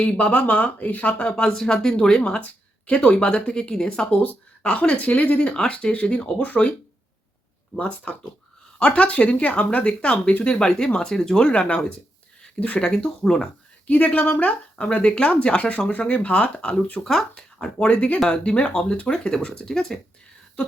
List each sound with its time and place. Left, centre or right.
0.0 s speech: left
1.2 s speech: left
4.1 s speech: left
6.4 s speech: left
7.8 s speech: left; by 11.4 s centre
11.7 s speech: left
12.5 s speech: left
13.2 s speech: centre
13.8 s speech: left
17.0 s speech: centre
17.3 s speech: left
17.8 s speech: left; by 19.9 s centre